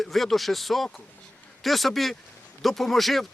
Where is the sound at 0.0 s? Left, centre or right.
Centre.